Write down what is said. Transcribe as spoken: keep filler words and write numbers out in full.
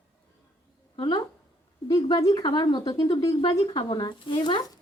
হলো ডিগবাজি খাবার মতো, কিন্তু ডিগবাজি খাবো না। এবার।